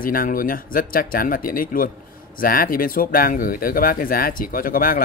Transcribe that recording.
Di năng luôn nhá, rất chắc chắn và tiện ích luôn. Giá thì bên shop đang gửi tới các bác cái giá chỉ có cho các bác là.